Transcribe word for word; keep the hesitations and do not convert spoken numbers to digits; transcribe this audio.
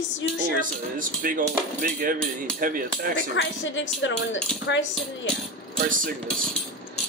You sure? Oh, it's, it's big old, big, heavy, heavy attacks here. The Christ Cygnus is gonna win the Christ, yeah. Christ Cygnus.